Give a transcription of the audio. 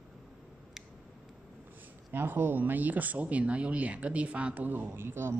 然后我们一个手柄呢，有两个地方都有一个。